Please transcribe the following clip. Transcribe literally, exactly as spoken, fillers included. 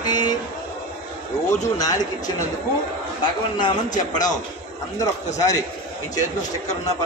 రోజు నాలుగు ఇచ్చినందుకు భగవన్నామం చెప్పడం. అందరూ ఒక్కసారి మీ చేతిలో స్టిక్కర్ ఉన్నా.